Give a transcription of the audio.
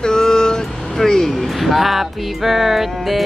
2, 3. Happy birthday.